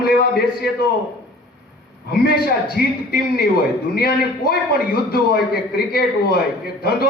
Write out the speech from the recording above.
લેવા બેસીએ તો હંમેશા જીત ટીમની હોય. દુનિયાની કોઈ પણ યુદ્ધ હોય કે ક્રિકેટ હોય કે ધંધો.